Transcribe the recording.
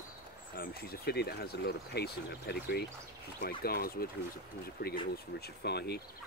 She's a filly that has a lot of pace in her pedigree. She's by Garswood, who's a pretty good horse for Richard Fahey.